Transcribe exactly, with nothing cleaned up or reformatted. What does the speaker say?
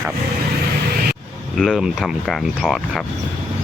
ครับ เริ่มทำการถอดครับ